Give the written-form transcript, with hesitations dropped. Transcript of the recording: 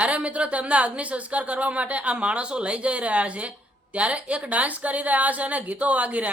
ત્યારે મિત્રો, તેમના અગ્નિ સંસ્કાર કરવા માટે આ માણસો લઈ જઈ રહ્યા છે, ત્યારે એક ડાન્સ કરી રહ્યા છે અને ગીતો વાગી રહ્યા.